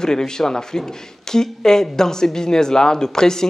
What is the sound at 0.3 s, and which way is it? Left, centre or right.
Speech, left.